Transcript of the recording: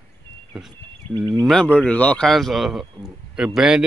Remember, there's all kinds of abandoned.